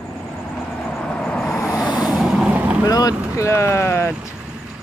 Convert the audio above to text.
Bloodclaat.